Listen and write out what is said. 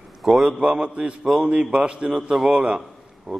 Кой от двамата изпълни бащината воля?